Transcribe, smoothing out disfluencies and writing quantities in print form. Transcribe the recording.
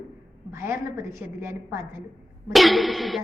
बाहेरनं परीक्षा दिली आणि पास झालो. मग त्याच्यापेक्षा जास्त.